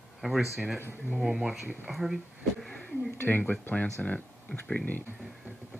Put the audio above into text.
I've already seen it. I'm watching it. Harvey. Tank with plants in it. Looks pretty neat.